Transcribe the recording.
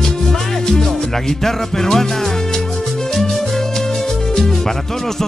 Maestro. La guitarra peruana. Para todos los